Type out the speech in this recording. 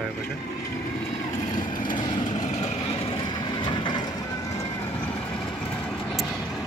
भएको छ।